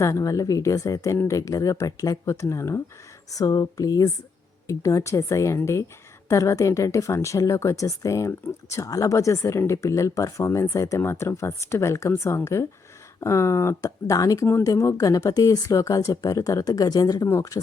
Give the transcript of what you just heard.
దానివల్ల వీడియోస్ అయితే నేను రెగ్యులర్గా పెట్టలేకపోతున్నాను. So please ignore చేసేయండి. తర్వాత ఏంటంటే ఫంక్షన్లోకి వచ్చేస్తే చాలా బాగా చేశారండి పిల్లల పర్ఫార్మెన్స్ అయితే మాత్రం. First welcome song, దానికి ముందేమో గణపతి శ్లోకాలు చెప్పారు. తర్వాత గజేంద్రుడి మోక్ష.